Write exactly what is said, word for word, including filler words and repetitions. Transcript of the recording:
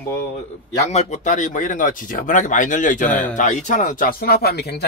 뭐 양말 보따리 뭐 이런 거 지저분하게 많이 널려 있잖아요. 네. 자, 이 차는 자, 수납함이 굉장히.